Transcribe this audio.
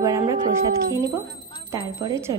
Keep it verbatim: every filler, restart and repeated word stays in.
এবার আমরা প্রসাদ খেয়ে নিব, তারপরে চলে।